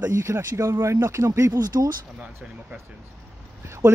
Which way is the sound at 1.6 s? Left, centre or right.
Right.